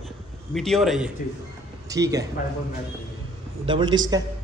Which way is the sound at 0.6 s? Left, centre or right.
Centre.